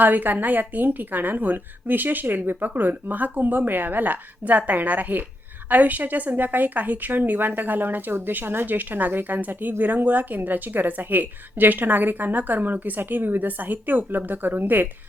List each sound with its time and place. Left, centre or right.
0.0 s a woman's voice: right